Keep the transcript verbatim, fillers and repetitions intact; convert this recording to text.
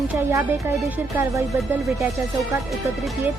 या बेकायदेशीर कारवाईबद्दल विट्याच्या चौकात एकत्रित येत.